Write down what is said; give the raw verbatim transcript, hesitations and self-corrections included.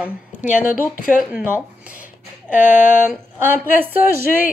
Il y en a d'autres que non. Euh, après ça, j'ai